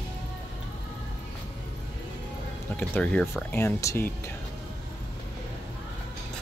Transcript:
Looking through here for antique.